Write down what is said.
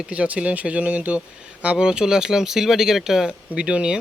দেখতে চাচ্ছিলেন, সেজন্য কিন্তু আবারও চলে আসলাম সিলভাটিকের একটা ভিডিও নিয়ে।